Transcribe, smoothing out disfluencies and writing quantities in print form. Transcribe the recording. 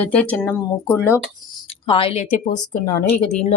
అయితే చిన్న మూకుడులో ఆయిల్ అయితే పోసుకున్నాను. ఇక దీనిలో.